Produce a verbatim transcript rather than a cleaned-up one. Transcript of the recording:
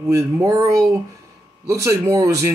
With Morrow, looks like Morrow's in.